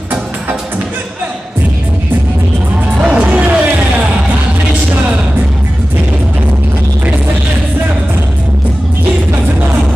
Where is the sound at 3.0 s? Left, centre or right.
Right.